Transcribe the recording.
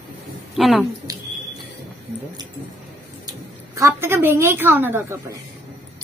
কেন? কাপ থেকে ভেঙেই খাও না দরকার পড়ে।